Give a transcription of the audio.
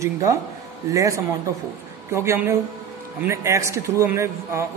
Using the less amount of force, क्योंकि हमने x के थ्रू हमने।